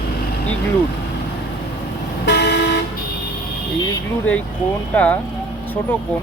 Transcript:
ইগলুর। এই ইগলুর এই কোণটা ছোট কোণ।